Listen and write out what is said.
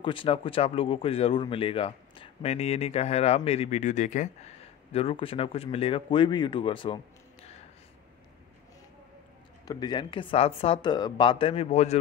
कुछ ना कुछ आप लोगों को ज़रूर मिलेगा। मैंने ये नहीं कहा है आप मेरी वीडियो देखें, ज़रूर कुछ ना कुछ मिलेगा, कोई भी यूट्यूबर्स हो। तो डिज़ाइन के साथ साथ बातें भी बहुत।